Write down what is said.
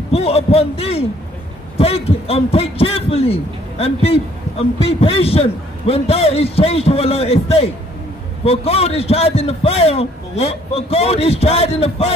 Brought upon thee, take cheerfully and be patient when thou is changed to a low estate. For gold is tried in the fire. For what? For gold is tried in the fire.